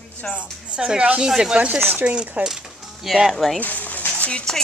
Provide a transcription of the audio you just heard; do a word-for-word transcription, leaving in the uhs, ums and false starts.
So, so, here, I'll show So she needs a bunch you what to do. of string cut Yeah. that length. So you take.